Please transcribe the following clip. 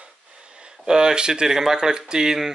Ik zit hier gemakkelijk 10,